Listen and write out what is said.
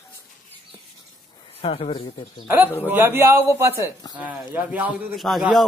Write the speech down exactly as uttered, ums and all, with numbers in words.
अरे या भी आओ वो पाछे। या भी आओ तो।